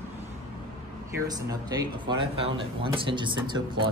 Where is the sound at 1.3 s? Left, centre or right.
Centre.